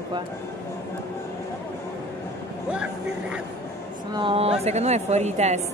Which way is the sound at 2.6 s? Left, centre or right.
Centre.